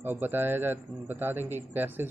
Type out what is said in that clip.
और बता दें कि कैसे।